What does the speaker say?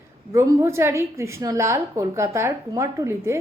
ব্রহ্মচারী কৃষ্ণলাল কলকাতার কুমারটুলিতে।